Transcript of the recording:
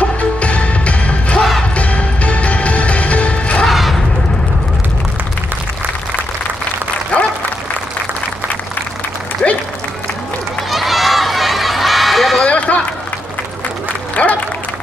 ありがとうございました。